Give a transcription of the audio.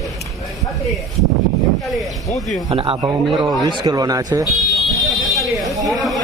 અને આ ભાવ મિત્રો 20 કિલોના છે.